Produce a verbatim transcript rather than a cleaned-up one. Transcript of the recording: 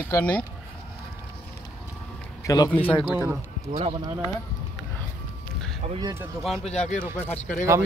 दिक्कत नहीं। चलो अपनी साइड पे चलो। घोड़ा बनाना है। अब ये दुकान पे जाके रुपए खर्च करेगा। हम।